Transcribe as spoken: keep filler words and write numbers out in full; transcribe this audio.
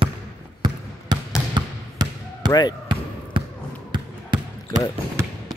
Red. Good.